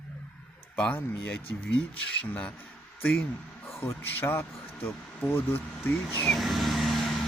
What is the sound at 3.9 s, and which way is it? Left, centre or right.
Speech, left.